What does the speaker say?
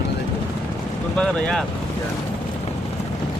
কোন বাগান ইয়ার?